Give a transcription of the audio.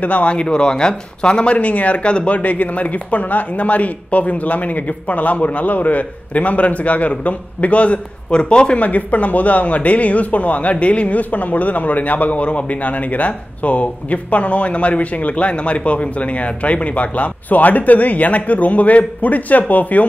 தான் வாங்கிட்டு வருவாங்க. ஸோ அந்த மாதிரி நீங்கள் யாருக்காவது பர்த்டேக்கு இந்த மாதிரி கிஃப்ட் பண்ணணும்னா இந்த மாதிரி பர்ஃப்யூம்ஸ் எல்லாமே நீங்கள் கிஃப்ட் பண்ணலாம். ஒரு நல்ல ஒரு ரிமெம்பரன்ஸுக்காக இருக்கட்டும். Because ஒரு பர்ஃப்யூமை கிஃப்ட் பண்ணும்போது அவங்க டெய்லியும் யூஸ் பண்ணுவாங்க. டெய்லியும் யூஸ் பண்ணும்பொழுது நம்மளோட ஞாபகம் வரும் அப்படின்னு நான் நினைக்கிறேன். ஸோ கிஃப்ட் பண்ணணும் இந்த மாதிரி விஷயங்களுக்குலாம் இந்த மாதிரி பர்ஃப்யூம்ஸில் நீங்கள் ட்ரை பண்ணி பார்க்கலாம். ஸோ அடுத்தது எனக்கு ரொம்பவே பிடிச்ச பர்ஃப்யூம்.